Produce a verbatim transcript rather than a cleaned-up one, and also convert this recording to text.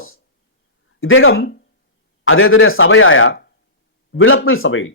ഇദ്ദേഹം അദ്ദേഹത്തിന്റെ സഭയായ വിളപ്പിൽ സഭയിൽ.